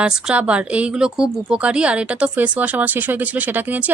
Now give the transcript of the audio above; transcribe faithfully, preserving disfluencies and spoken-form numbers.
Scrubber, এইগুলো খুব উপকারী। আর এটা তো ফেস ওয়াশ আমার শেষ হয়ে গেছিলো, সেটা কিনেছি।